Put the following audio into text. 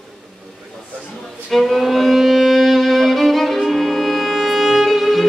(no speech)